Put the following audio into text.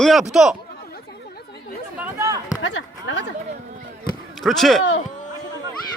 응현아 붙어. 가자, 나가자. 그렇지.